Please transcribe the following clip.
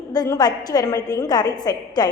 ഇതിങ്ങ് വറ്റി വരുമ്പോഴത്തേക്കും കറി സെറ്റായി.